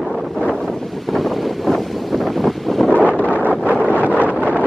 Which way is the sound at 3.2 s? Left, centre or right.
Left.